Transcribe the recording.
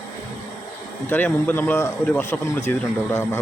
എനിക്കറിയാം, മുമ്പ് നമ്മൾ ഒരു വർക്ക്ഷോപ്പ് നമ്മൾ ചെയ്തിട്ടുണ്ട് ഇവിടെ.